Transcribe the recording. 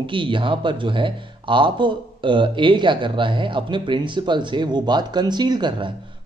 क्योंकि यहाँ पर जो है आप ए क्या कर रहा है, अपने प्रिंसिपल से वो बात कंसील कर रहा है।